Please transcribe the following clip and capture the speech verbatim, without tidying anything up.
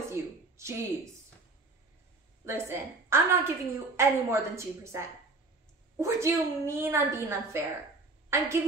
With you? Jeez. Listen, I'm not giving you any more than two percent. What do you mean I'm being unfair? I'm giving